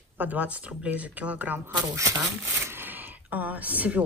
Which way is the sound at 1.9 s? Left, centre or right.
Right.